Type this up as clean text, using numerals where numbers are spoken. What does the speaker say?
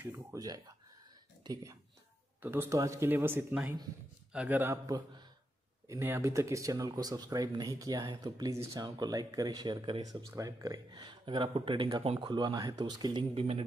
शुरू हो जाएगा। ठीक है, तो दोस्तों आज के लिए बस इतना ही। अगर आप ने अभी तक इस चैनल को सब्सक्राइब नहीं किया है तो प्लीज़ इस चैनल को लाइक करें, शेयर करें, सब्सक्राइब करें। अगर आपको ट्रेडिंग अकाउंट खुलवाना है तो उसकी लिंक भी मैंने